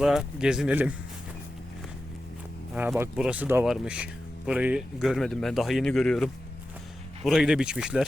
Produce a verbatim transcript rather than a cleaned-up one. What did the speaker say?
Gezinelim. Ha bak burası da varmış. Burayı görmedim ben, daha yeni görüyorum. Burayı da biçmişler.